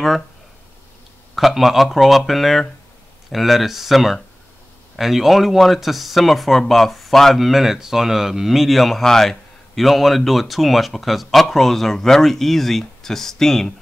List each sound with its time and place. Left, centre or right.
1.3 s speech: centre